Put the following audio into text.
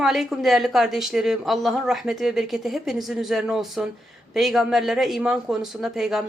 Aleyküm değerli kardeşlerim. Allah'ın rahmeti ve bereketi hepinizin üzerine olsun. Peygamberlere iman konusunda peygamber